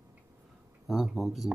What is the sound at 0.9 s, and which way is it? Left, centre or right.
Speech, centre.